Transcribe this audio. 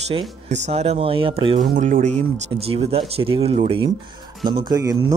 പക്ഷേ നിസ്സാരമായ പ്രയോഗങ്ങളിലൂടെയും ജീവിതചര്യകളിലൂടെയും നമുക്ക് എന്നും